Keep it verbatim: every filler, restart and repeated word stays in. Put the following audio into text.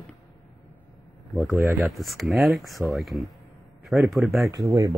Luckily I got the schematic, so I can try to put it back to the way it